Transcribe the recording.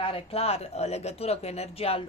Are clar legătură cu energia.